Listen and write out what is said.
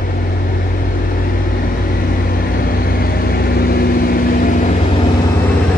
(no speech)